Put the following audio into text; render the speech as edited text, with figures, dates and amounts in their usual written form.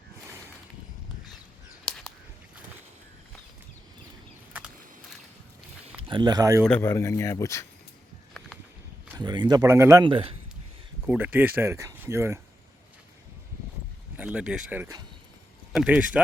நல்ல காயோட பாருங்க, நீங்கள் போச்சு. பாருங்க, இந்த பழங்கள்லாம் இந்த கூட டேஸ்ட்டாக இருக்குது. இங்கே பாருங்க, நல்ல டேஸ்ட்டாக இருக்குது. டேஸ்ட்டாக.